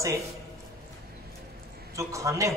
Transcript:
से जो खाने।